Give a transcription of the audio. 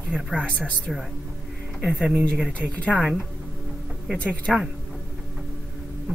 You got to process through it. And if that means you got to take your time, you got to take your time.